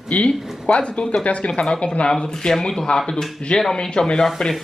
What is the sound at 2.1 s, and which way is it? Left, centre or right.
Speech, left.